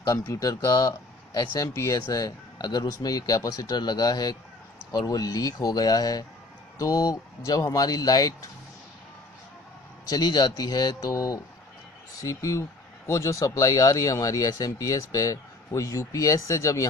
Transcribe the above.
Computer का SMPS है, अगर उसमें ये कैपेसिटर लगा है और वो लीक हो गया है, तो जब हमारी लाइट चली जाती है तो CPU को जो सप्लाई आ रही है हमारी SMPS पे, वो UPS से जब यहाँ।